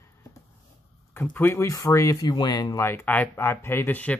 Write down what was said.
Completely free if you win. Like, I pay the shipping.